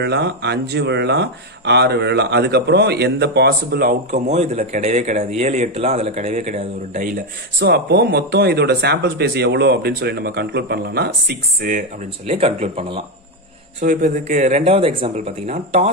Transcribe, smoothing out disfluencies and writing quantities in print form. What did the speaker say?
விழலாம், 5 விழலாம், 6 விழலாம். அதுக்கப்புறம் எந்த பாசிபிள் அவுட்கமோ இதுல கிடையவே கிடையாது. 7 8லாம் அதுல கிடையவே கிடையாது ஒரு டைல. ஸோ அப்போ மொத்தம் இதோட சாம்பிள் ஸ்பேஸ் எவ்வளோ அப்படின்னு சொல்லி நம்ம கன்க்ளூட் பண்ணலாம்னா 6 அப்படின்னு சொல்லி கன்க்ளூட் பண்ணலாம். ஸோ இப்போ இதுக்கு ரெண்டாவது எக்ஸாம்பிள் பார்த்தீங்கன்னா டாஸ்.